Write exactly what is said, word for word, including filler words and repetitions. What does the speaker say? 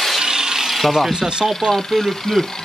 Ça va. Que ça sent pas un peu le pneu.